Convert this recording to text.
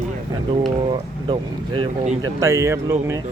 มาดูด่งชัยวงศ์จะตีครับลูกนี้